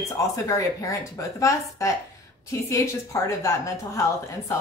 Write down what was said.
It's also very apparent to both of us that TCH is part of that mental health and self.